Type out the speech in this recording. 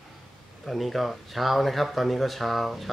ตอนนี้ก็เช้านะครับ ตอนนี้ก็เช้า